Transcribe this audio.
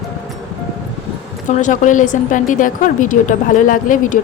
তোমরা সকলে লেসন প্ল্যানটি দেখো, আর ভিডিওটা ভালো লাগলে ভিডিও।